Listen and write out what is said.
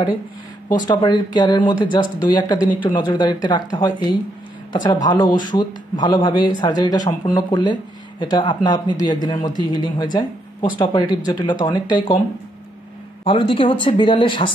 পারে। Post operative কেয়ারের মধ্যে জাস্ট 2-1টা দিন একটু নজরদারিতে রাখতে হয় এই। তাছাড়া ভালো ওষুধ, ভালোভাবে সার্জারিটা সম্পূর্ণ করলে এটা আপনা আপনি 2-1 দিনের মধ্যেই হিলিং হয়ে যায়। পোস্ট অপারেটিভ জটিলতা অনেকটাই কম। ভালোর দিকে হচ্ছে বিড়ালের স্বাস্থ্য।